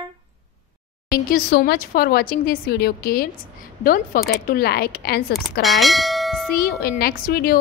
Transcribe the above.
Thank you so much for watching this video, kids. Don't forget to like and subscribe. See you in next video.